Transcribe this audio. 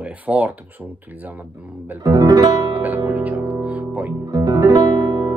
È forte, possiamo utilizzare una bella polliciata. Poi.